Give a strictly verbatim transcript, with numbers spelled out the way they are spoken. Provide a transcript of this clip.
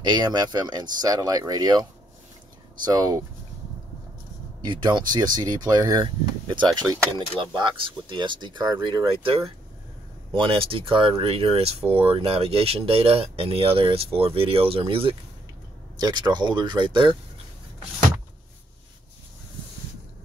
A M, F M, and satellite radio. So you don't see a C D player here. It's actually in the glove box with the S D card reader right there. One S D card reader is for navigation data and the other is for videos or music. Extra holders right there.